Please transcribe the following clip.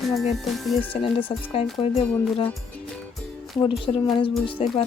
লাগে তো প্লিজ চ্যানেলটা সাবস্ক্রাইব করে দিও বন্ধুরা। গরিব সরিব মানুষ বুঝতেই পার।